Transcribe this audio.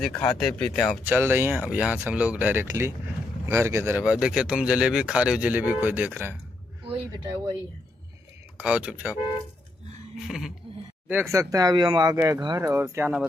खाते पीते अब चल रही हैं। अब यहाँ से हम लोग डायरेक्टली घर के तरफ। अब देखिए तुम जलेबी खा रहे हो, जलेबी कोई देख रहे हैं। वही बेटा वही है, खाओ चुपचाप। देख सकते हैं अभी हम आ गए घर और क्या ना।